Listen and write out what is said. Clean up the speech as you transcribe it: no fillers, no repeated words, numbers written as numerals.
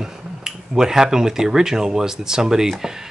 What happened with the original was that somebody